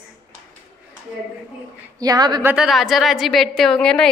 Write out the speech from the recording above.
यहाँ पे बता राजा राजी बैठते होंगे ना।